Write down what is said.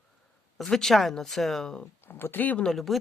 Звичайно, це потрібно любити.